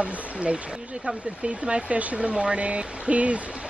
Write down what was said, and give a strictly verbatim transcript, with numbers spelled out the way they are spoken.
Nature. He usually comes and feeds my fish in the morning. He's